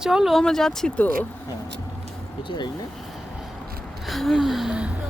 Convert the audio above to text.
চলো, আমরা যাচ্ছি তো। হ্যাঁ, এটাই না।